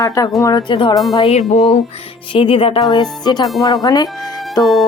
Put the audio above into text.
ঠাকুমার হচ্ছে ধরম ভাইয়ের বউ, সেই দিদাটাও এসছে ঠাকুমার ওখানে। তো।